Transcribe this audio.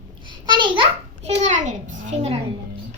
కానీ ఇక finger on lips, finger on lips.